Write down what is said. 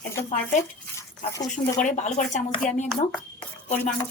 একদম পারফেক্ট। আর খুব সুন্দর করে ভালো করে চামচ দিয়ে আমি একদম পরিমাণ মতো।